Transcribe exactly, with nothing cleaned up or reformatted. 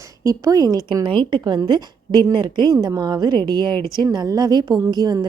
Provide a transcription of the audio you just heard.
இப்போது எங்களுக்கு நைட்டுக்கு வந்து டின்னருக்கு இந்த மாவு ரெடி ஆகிடுச்சு. நல்லாவே பொங்கி வந்து.